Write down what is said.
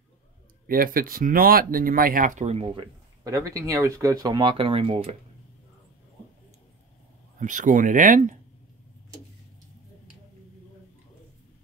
If it's not, then you might have to remove it. But everything here is good, so I'm not going to remove it. I'm screwing it in.